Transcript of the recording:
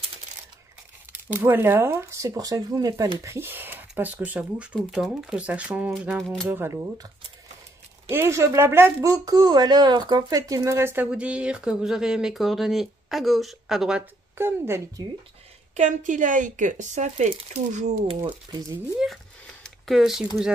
Voilà, c'est pour ça que je vous mets pas les prix, parce que ça bouge tout le temps, que ça change d'un vendeur à l'autre. Et je blablate beaucoup, alors qu'en fait, il me reste à vous dire que vous aurez mes coordonnées à gauche, à droite, comme d'habitude. Qu'un petit like, ça fait toujours plaisir. Que si vous